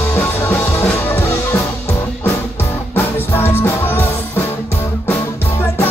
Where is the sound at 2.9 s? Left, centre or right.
Left.